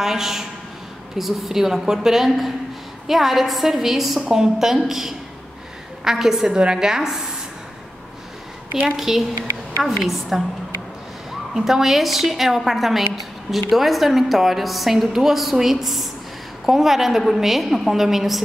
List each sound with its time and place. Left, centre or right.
0.0 s a woman's voice: centre
8.9 s a woman's voice: centre
11.5 s a woman's voice: centre